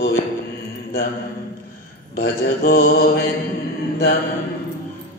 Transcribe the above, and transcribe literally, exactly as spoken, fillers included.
Govindam Bhaja Govindam.